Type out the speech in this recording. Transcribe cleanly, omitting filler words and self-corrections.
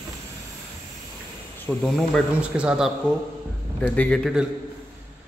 सो दोनों बेडरूम्स के साथ आपको डेडिकेटेड।